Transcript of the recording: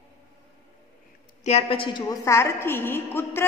ત્યાર પછી જુઓ, સારથી કુત્ર.